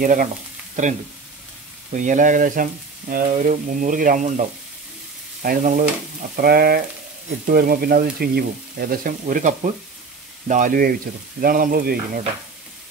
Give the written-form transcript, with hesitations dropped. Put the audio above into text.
മുരിങ്ങയില കണ്ടോ, ഇത്രയുണ്ട്. മുരിങ്ങയില ഏകദേശം ഒരു 300 ഗ്രാം ഉണ്ടാവും. അതിന് നമ്മൾ അത്ര ഇട്ട് വരുമ്പോൾ പിന്നെ അത് ചുങ്ങി പോകും. ഏകദേശം ഒരു കപ്പ് ദാല് വേവിച്ചതും ഇതാണ് നമ്മൾ ഉപയോഗിക്കുന്നത് കേട്ടോ.